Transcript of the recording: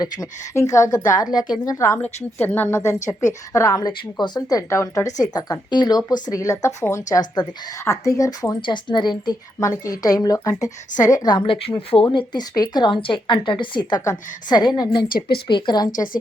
లక్ష్మి. ఇంకా దారి లేక, ఎందుకంటే రామలక్ష్మి తిన్నన్నదని చెప్పి రామలక్ష్మి కోసం తింటూ ఉంటాడు సీతాకాంత్. ఈ లోపు శ్రీలత ఫోన్ చేస్తుంది. అత్తయ్య గారు ఫోన్ చేస్తున్నారేంటి మనకి ఈ టైంలో అంటే, సరే రామలక్ష్మి ఫోన్ ఎత్తి స్పీకర్ ఆన్ చేయి అంటాడు సీతాకాంత్. సరేనండి అని చెప్పి స్పీకర్ ఆన్ చేసి.